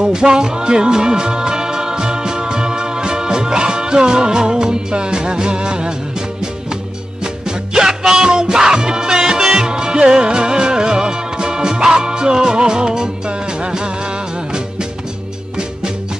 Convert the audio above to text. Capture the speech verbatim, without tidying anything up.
Walking, I walked on by. I kept on walking, baby, yeah. I walked on by.